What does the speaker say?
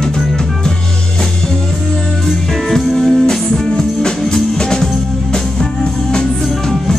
Every person has a